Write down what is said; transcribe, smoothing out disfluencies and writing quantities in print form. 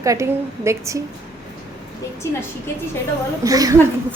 Cutting দেখছি। দেখছি না, শিখেছি সেটা বলো, পরীক্ষা দিচ্ছি।